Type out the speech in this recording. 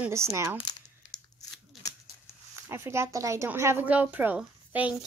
This now. I forgot that I don't have a GoPro. Thank